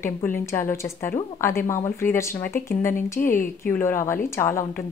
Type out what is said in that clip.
Temple నుంచి అలో చేస్తారు. అదే మామూలు ఫ్రీ దర్శనం అయితే కింద నుంచి క్యూలో రావాలి, చాలా ఉంటుంది.